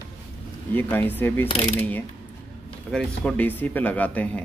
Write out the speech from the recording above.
ये कहीं से भी सही नहीं है। अगर इसको डीसी पे लगाते हैं।